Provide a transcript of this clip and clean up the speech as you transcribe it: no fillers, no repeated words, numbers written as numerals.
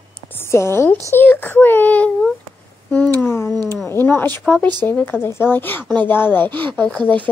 Thank you, Crew. You know, I should probably save it because I feel like when I die, because I feel.